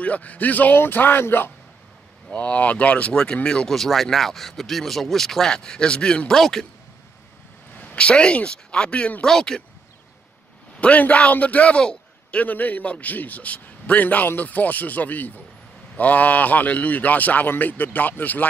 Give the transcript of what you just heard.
He's on time, God. Oh, God is working miracles right now. The demons of witchcraft is being broken. Chains are being broken. Bring down the devil in the name of Jesus. Bring down the forces of evil. Oh, hallelujah. God said, I will make the darkness light.